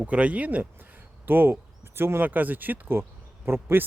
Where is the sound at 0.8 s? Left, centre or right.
Right.